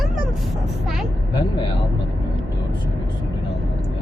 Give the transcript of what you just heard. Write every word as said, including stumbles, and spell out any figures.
Almamışsın sen. Ben mi almadım? Evet, doğru söylüyorsun. Dün almadım.